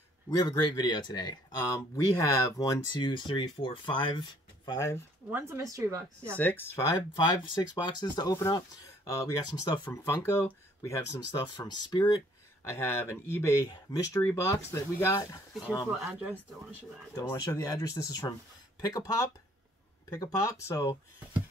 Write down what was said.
We have a great video today. We have 1, 2, 3, 4, 5, 5. One's a mystery box. Yeah. 6, 5, 5, 6 boxes to open up. We got some stuff from Funko. We have some stuff from Spirit. I have an eBay mystery box that we got. Be careful address. Don't want to show the address. Don't want to show the address. This is from Pick-a-Pop. Pick-a-Pop. So